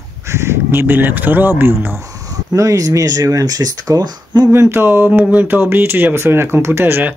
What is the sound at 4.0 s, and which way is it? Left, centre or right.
Speech, right.